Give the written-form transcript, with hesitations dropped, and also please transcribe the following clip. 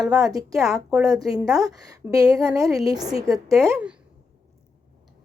ಅಲ್ವಾ, ಅದಕ್ಕೆ ಹಾಕ್ಕೊಳ್ಳೋದ್ರಿಂದ ಬೇಗನೆ ರಿಲೀಫ್ ಸಿಗುತ್ತೆ.